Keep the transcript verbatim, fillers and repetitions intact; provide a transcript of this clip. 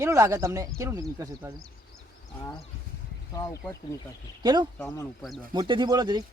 કેટલું લાગે તમને, કેટલું નીકળશે ઉત્પાદન? હા, સો ઉપર જ નીકળશે. કેટલું? સો મણ ઉપર દોઢ. મોટેથી બોલો જરીક.